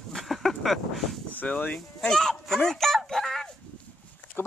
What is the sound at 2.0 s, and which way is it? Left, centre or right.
Speech, centre.